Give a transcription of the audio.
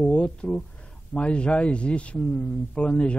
Outro, mas já existe um planejamento.